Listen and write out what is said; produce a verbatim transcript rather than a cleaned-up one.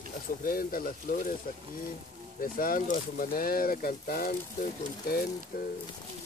Las ofrendas, las flores aquí, rezando a su manera, cantando, contento.